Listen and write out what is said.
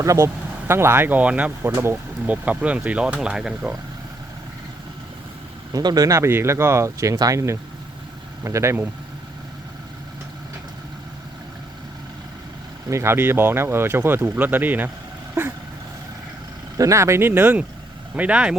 ระบบทั้งหลายก่อนนะปลดระบบขับเคลื่อนสี่ล้อทั้งหลายกันก่อน มันต้องเดินหน้าไปอีกแล้วก็เฉียงซ้ายนิดนึง มันจะได้มุม มีข่าวดีจะบอกนะโชเฟอร์ถูกลอตเตอรี่นะ เดินหน้าไปนิดนึง ไม่ได้